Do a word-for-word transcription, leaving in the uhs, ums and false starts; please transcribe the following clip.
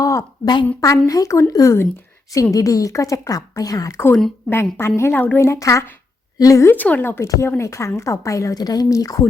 อบ แบ่งปันให้คนอื่น สิ่งดีๆ ก็จะกลับไปหาคุณ แบ่งปันให้เราด้วยนะคะ หรือชวนเราไปเที่ยวในครั้งต่อไปเราจะได้มีคุณ